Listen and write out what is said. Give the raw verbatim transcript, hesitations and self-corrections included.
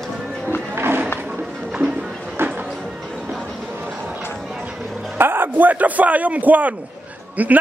Gwe tofaayo mukwano.